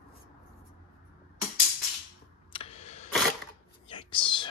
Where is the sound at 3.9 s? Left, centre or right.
Centre.